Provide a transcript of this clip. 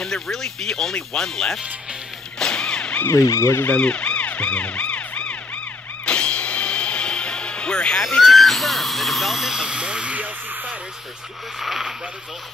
Can there really be only one left? Wait, what does that mean? We're happy to confirm the development of more DLC fighters for Super Smash Bros. Ultimate.